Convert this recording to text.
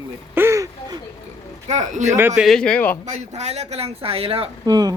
ก็เหลือ เดินเตะเฉยๆบอก ใบสุดท้ายแล้วกำลังใส่แล้ว อืม